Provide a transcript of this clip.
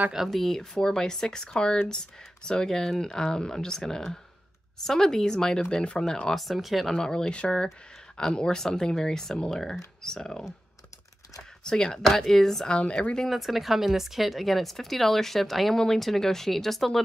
Of the 4x6 cards. So again, I'm just gonna, some of these might have been from that awesome kit. I'm not really sure, or something very similar. So yeah, that is everything that's going to come in this kit. Again, it's $50 shipped. I am willing to negotiate just a little.